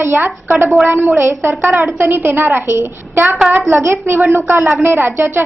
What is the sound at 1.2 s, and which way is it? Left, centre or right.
Speech, right.